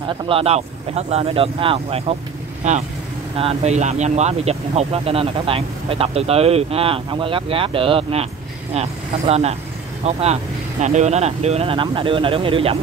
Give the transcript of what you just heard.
Ít không lên đâu, phải hất lên mới được ha, rồi hút ha. Anh Phi làm nhanh quá, anh Phi chụp hụt đó, cho nên là các bạn phải tập từ từ ha, không có gấp gáp được nè. Nè, hất lên nè, hút ha, nè đưa nó nè, đưa nó nè, nắm nè, đưa nè, giống như đưa võng.